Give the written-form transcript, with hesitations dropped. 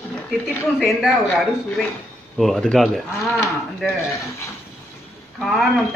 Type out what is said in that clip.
தித்திப்பும் சேர்ந்தா ஒரு அறுசுவை. ஓ, அதுக்காக. அந்த காரம்.